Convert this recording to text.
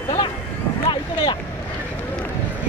चला या इकडे या.